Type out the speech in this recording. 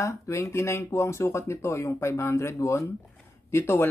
29 po ang sukat nito, yung 500 won. Dito wala.